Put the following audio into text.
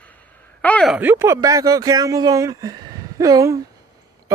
Oh yeah, you put backup cameras on it, you know.